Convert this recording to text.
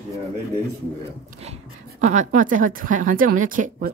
啊，咧连署的。哦哦，这反正我们就切我。